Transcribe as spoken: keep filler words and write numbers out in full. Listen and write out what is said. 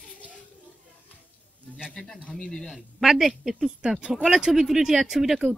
জ্যাকেটটা ঘামিয়ে দেবে আর কি। বাদ দে, একটু সকলের ছবি তুলেছি, আর ছবিটা কেউ।